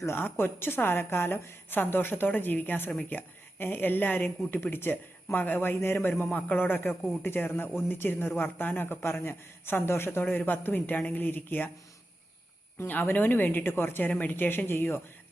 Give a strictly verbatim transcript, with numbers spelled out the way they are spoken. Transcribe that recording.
ആ കൊച്ചു കാലം സന്തോഷത്തോടെ ജീവിക്കാൻ ശ്രമിക്കുക. എല്ലാവരെയും കൂട്ടിപ്പിടിച്ച് മ വൈകുന്നേരം വരുമ്പോൾ മക്കളോടൊക്കെ കൂട്ടുചേർന്ന് ഒന്നിച്ചിരുന്നൊരു വർത്തമാനമൊക്കെ പറഞ്ഞ് സന്തോഷത്തോടെ ഒരു പത്ത് മിനിറ്റാണെങ്കിലും ഇരിക്കുക. അവനവന് വേണ്ടിയിട്ട് കുറച്ച് നേരം മെഡിറ്റേഷൻ ചെയ്യുകയോ.